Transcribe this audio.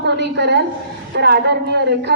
कोणी करल तर आदरणीय रेखा.